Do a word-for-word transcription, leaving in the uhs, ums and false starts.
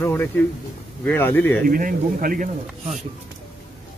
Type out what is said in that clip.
होण्याची वेळ आलेली आहे. टीव्ही नाईन दोन खाली घ्या ना.